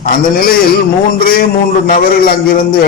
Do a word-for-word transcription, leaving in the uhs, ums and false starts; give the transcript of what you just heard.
அந்த நிலையில் மூன்றே மூன்று நபர்கள் அங்கிருந்து.